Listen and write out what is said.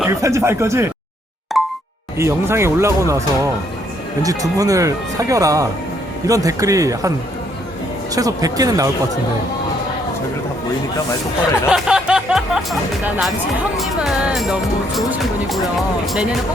이거 편집할 거지? 이 영상이 올라오고 나서 왠지 두 분을 사겨라 이런 댓글이 한 최소 100개는 나올 것 같은데. 저기로 다 보이니까 말 똑바로 해라. 일단 남친 형님은 너무 좋으신 분이고요. 내년에 꼭.